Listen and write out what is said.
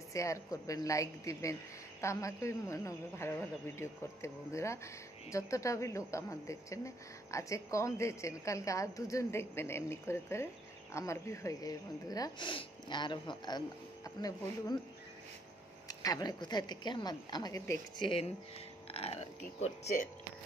Share করবেন, like দিবেন, তা আমাকেই মনে হবে ভালো ভালো ভিডিও করতে। বন্ধুরা, যতটা বি লোক আমার দেখছেন, আজকে কম দেখছেন, কালকে আর দুজন দেখবেন, এমনি করে করে আমার भी হয়ে যাবে বন্ধুরা। আর আপনি বলুন, আপনি কোথায় থেকে আমাকে দেখছেন আর কি করছেন?